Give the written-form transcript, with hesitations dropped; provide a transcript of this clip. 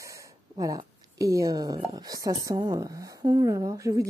Voilà. Et ça sent, oh là là, je vous dis.